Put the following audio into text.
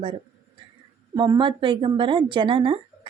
ಮೊಹಮ್ಮದ್ ಪೈಗಂಬರ ಜನನ.